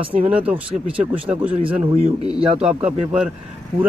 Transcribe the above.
नहीं हुए ना, तो उसके पीछे कुछ ना कुछ रीज़न हुई होगी। या तो आपका पेपर पूरा।